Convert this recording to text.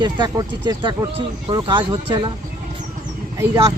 চেষ্টা করছি, চেষ্টা করছি, কোনো কাজ হচ্ছে না। এই রাস্তা।